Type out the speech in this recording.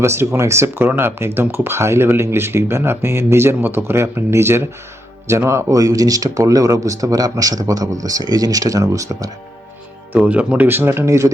University কোনো accept করে না, আপনি একদম খুব high level English লিখবেন, আপনি নিজের মতো করে, আপনি নিজের যেন ওই জিনিসটা পড়লে ওরা বুঝতে পারে আপনার সাথে কথা বলতেছে, এই জিনিসটা যেন বুঝতে পারে। তো job motivation letter নিয়ে যদি